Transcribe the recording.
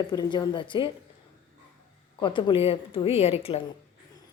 பிரிஞ்சு வந்தாச்சு. கொத்தமல்லியை தூவி இறக்கலாங்க.